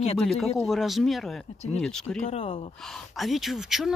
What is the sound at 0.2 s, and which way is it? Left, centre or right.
Speech, centre.